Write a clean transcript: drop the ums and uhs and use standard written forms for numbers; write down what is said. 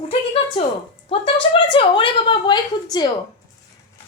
উঠে কি করছো? পড়তে বসে পড়েছো? ওরে বাবা, বই খুঁজছে ও।